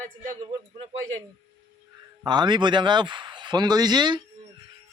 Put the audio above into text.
চিন্তা করবো, ফোনে পয়সা নেই। আমি প্রতিঙ্কা ফোন করেছি।